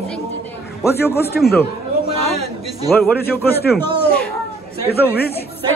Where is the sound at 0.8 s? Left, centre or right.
Centre.